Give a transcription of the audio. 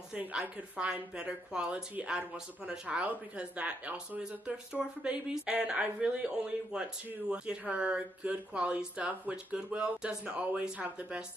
Think I could find better quality at Once Upon a Child because that also is a thrift store for babies, and I really only want to get her good quality stuff, which Goodwill doesn't always have the best.